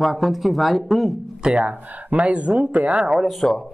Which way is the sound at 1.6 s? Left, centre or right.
Right.